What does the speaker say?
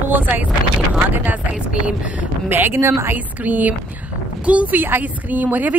Paul's ice cream, Haagen-Dazs ice cream, Magnum ice cream, Kulfi ice cream, whatever.